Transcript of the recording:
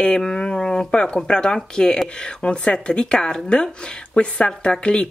E poi ho comprato anche un set di card, quest'altra clip.